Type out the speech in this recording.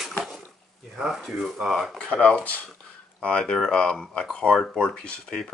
You have to cut out either a cardboard piece of paper.